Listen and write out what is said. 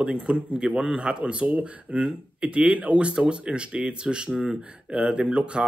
Den Kunden gewonnen hat und so ein Ideenaustausch entsteht zwischen dem lokalen